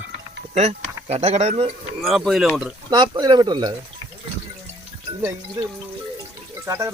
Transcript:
കാട്ടാക്കടയിൽ നിന്ന് 40 kilometre. 40 kilometre അല്ല? ഇല്ല, ഇത് കാട്ടാക്കട.